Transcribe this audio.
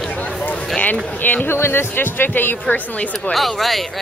And who in this district are you personally supporting? Oh, right.